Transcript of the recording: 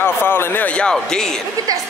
Y'all fall in there, y'all dead. Look at that.